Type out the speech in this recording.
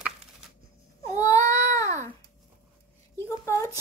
와! 이것 봐요.